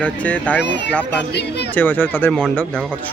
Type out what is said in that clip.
এটা হচ্ছে তাহিরপুর ক্লাব প্রান্তিক। হচ্ছে বছর তাদের মণ্ডপ, দেখো কত।